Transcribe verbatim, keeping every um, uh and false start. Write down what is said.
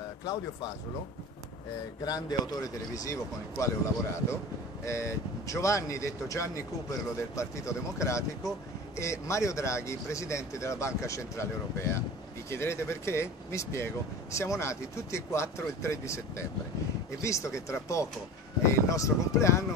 Claudio Fasulo, eh, grande autore televisivo con il quale ho lavorato, eh, Giovanni, detto Gianni Cuperlo del Partito Democratico, e Mario Draghi, presidente della Banca Centrale Europea. Vi chiederete perché? Mi spiego. Siamo nati tutti e quattro il tre di settembre e visto che tra poco è il nostro compleanno,